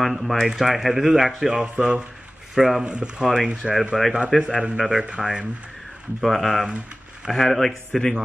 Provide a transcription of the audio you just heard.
On my giant head. This is actually also from the potting shed, but I got this at another time. But I had it like sitting